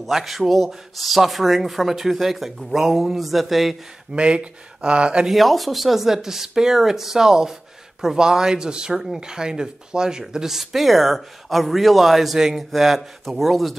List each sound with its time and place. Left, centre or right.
0.0 s speech: centre
4.1 s speech: right
5.3 s speech: centre